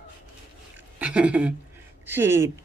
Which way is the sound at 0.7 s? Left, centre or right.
Centre.